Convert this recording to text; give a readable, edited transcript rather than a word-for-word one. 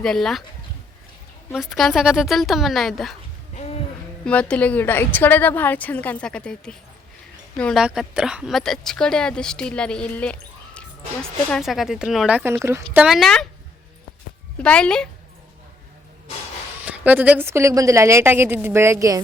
ಇದೆಲ್ಲ ಮಸ್ತ್ ಕಾಣ್ಸಾಕತೈತಲ್ಲ ತಮ್ಮನ್ನ ಇದು. ಮತ್ತಿಲ್ಲಿ ಗಿಡ ಈಚ ಕಡೆದ ಭಾಳ ಚಂದ ಕಾಣ್ಸಾಕತೈತಿ ನೋಡಾಕತ್ರ. ಮತ್ತು ಅಚ್ಚ ಕಡೆ ಅದಷ್ಟು ಇಲ್ಲ ರೀ, ಇಲ್ಲೇ ಮಸ್ತ್ ಕಾಣ್ಸಾಕತೈತ್ರಿ ನೋಡಾಕ ಅನ್ಕರು. ತಮನ್ನ, ಬಾಯ್ಲಿ. ಇವತ್ತು ಅದಕ್ಕೆ ಸ್ಕೂಲಿಗೆ ಬಂದಿಲ್ಲ, ಲೇಟ್ ಆಗಿದ್ದಿದ್ದು ಬೆಳಗ್ಗೆ.